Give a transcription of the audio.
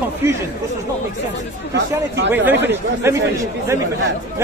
Confusion. This does not make sense. Christianity. Wait, let me finish. Let me finish. Let me finish.